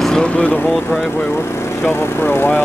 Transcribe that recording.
Snow blew the whole driveway, worked with the shovel for a while.